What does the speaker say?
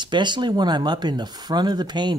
Especially when I'm up in the front of the painting.